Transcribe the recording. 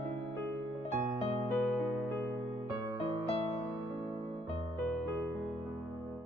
(no speech)